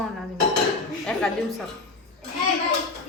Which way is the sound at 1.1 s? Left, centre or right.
Centre.